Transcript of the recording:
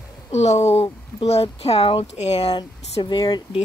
Low blood count and severe